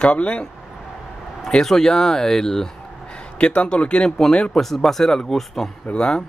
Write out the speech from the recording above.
Cable, eso ya el qué tanto lo quieren poner, pues va a ser al gusto, ¿verdad?